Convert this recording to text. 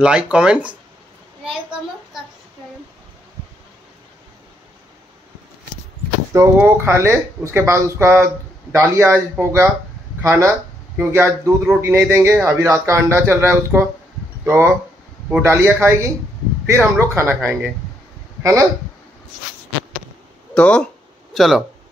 Like comments. तो वो खा ले, उसके बाद उसका डालिया आज होगा खाना, क्योंकि आज दूध रोटी नहीं देंगे, अभी रात का अंडा चल रहा है उसको, तो वो डालिया खाएगी, फिर हम लोग खाना खाएंगे, है ना। तो चलो।